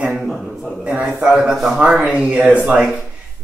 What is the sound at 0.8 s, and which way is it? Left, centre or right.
Speech, centre.